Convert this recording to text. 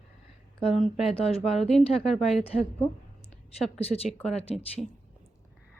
কারণ প্রায় 10-12 দিন ঢাকার বাইরে থাকবো, সব কিছু চেক করা নিচ্ছি।